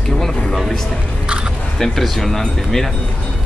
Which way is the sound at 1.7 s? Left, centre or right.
Centre.